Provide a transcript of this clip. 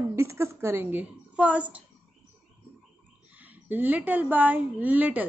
Discuss करेंगे। First, little by little.